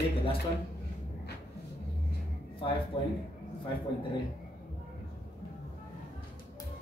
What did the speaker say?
The last one, 5.5.3.